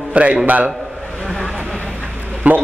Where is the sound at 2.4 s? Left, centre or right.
Right.